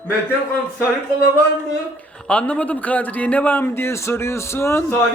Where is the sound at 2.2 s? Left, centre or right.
Centre; by 4.9 s left.